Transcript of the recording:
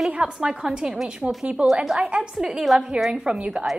Really helps my content reach more people, and I absolutely love hearing from you guys.